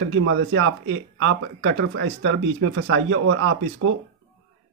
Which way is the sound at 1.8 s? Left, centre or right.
Right.